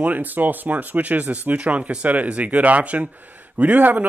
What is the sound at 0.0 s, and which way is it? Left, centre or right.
Speech, right.